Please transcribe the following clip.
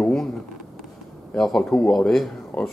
Iallfall to av de. Og.